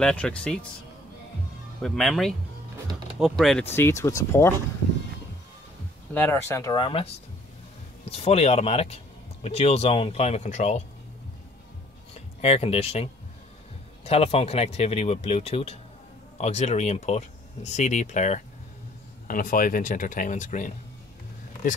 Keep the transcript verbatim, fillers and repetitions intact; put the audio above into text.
Electric seats with memory, upgraded seats with support, leather center armrest. It's fully automatic with dual zone climate control, air conditioning, telephone connectivity with Bluetooth, auxiliary input, C D player, and a five inch entertainment screen. This